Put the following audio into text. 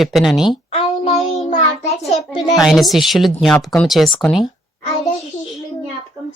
చెప్పెనని ఆయన ఈ మాట చెప్పిన ఆయన శిష్యులు జ్ఞాపకం చేసుకుని ఆయన శిష్యులు జ్ఞాపకం.